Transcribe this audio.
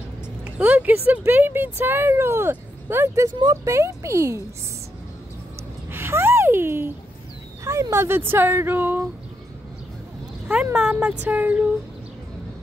Look, it's a baby turtle. Look, there's more babies. Hi. Hi, Mother Turtle. Hi, Mama Turtle.